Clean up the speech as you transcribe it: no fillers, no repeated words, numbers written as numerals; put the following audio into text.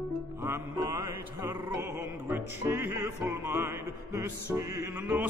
I might have roamed with cheerful mind, ne sin nor